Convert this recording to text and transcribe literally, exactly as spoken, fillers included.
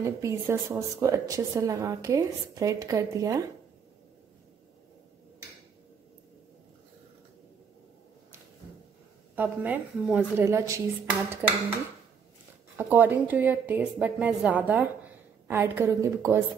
मैंने pizza sauce को अच्छे से लगा के स्प्रेड कर दिया। अब मैं mozzarella cheese add करूँगी according to your taste, but मैं ज़्यादा ऐड करूँगी because.